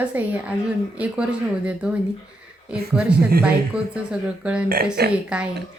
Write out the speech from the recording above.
कसं आहे, अजून एक वर्ष होऊ देतो म्हणे, एक वर्षात बायकोचं सगळं कळण कशी आहे काय आहे.